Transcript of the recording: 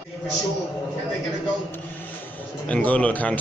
For sure. Can they get a goal? N'Golo Kante.